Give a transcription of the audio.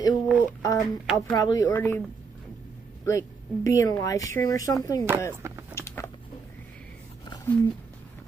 It will, I'll probably already, like, be in a live stream or something, but.